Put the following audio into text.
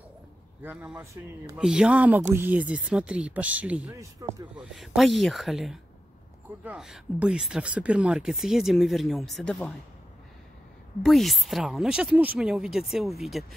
Я на машине не могу. Я могу ездить, смотри, пошли. Ну и что ты хочешь? Поехали. Куда? Быстро в супермаркет съездим и вернемся. Давай. Быстро. Ну сейчас муж меня увидит, все увидят.